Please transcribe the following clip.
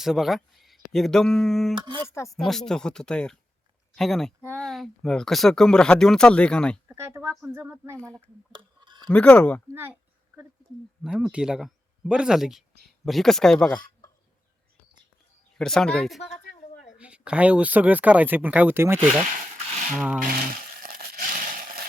असं बघा, एकदम मस्त असतं. मस्त होतं तयार, आहे का नाही? हा. बघा, कसं कंबर हात देऊन चाललंय का नाही? तर काय तर वाकून जमत नाही मला काम करायला. मी करू का? नाही करते की मी. नाही मग तिला का बरं झालं की. बरं, हे कसं काय बघा, इकडे सांडगा इथं. बघा, चांगलं वाळेल मस्त. काय हो, सगळंच करायचंय, पण काय होतंय माहितीये का?